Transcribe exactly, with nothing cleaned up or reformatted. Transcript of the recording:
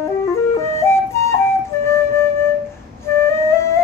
(no speech)